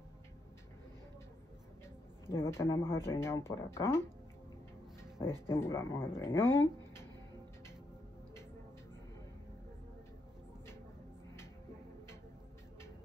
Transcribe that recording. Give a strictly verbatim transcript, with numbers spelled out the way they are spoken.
Luego tenemos el riñón por acá. Estimulamos el riñón.